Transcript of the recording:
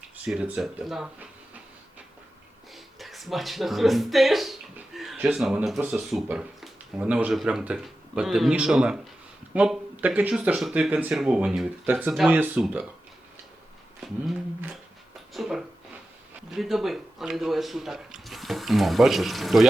Всі рецепти. Да. Так смачно хрустиш. Чесно, вони просто супер. Вони вже прям так потемнішали. Ну, таке чувство, що ти консервовані. Так це двоє суток. Супер. 2 доби, а не двоє суток. Ну, бачиш, то я.